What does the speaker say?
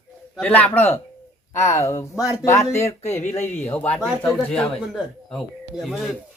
એટલે આપડે આ 12 12 13 કે એવી લઈ લઈએ. હવે 12 13 14 જે આવે. 15. હવ. બે.